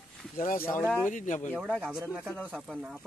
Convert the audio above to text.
जरा सावधमध्येच ना आपण. एवढा घाबरत नका जाऊ सापांना.